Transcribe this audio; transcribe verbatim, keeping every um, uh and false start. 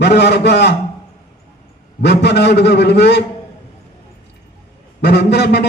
మరి వారు ఒక గొప్ప నాయుడుగా వెలిగి మరి ఇందిరమ్మని.